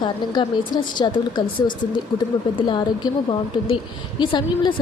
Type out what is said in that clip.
కారణంగా మేషరాశి జాతకులు కలిసి వస్తుంది. కుటుంబ పెద్దల ఆరోగ్యము బాగుంటుంది. ఈ సమయంలో.